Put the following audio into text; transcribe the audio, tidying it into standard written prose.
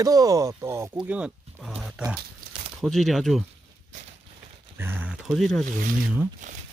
또 구경은, 아따, 토질이 아주, 야, 토질이 아주 좋네요.